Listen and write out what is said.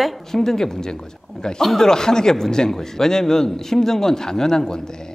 힘든 게 문제인 거죠. 그러니까 힘들어 하는 게 문제인 거지. 왜냐면 힘든 건 당연한 건데.